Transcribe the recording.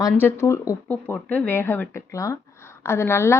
மஞ்சத்தூள் உப்பு போட்டு வேக விட்டுக்கலாம். அது நல்லா.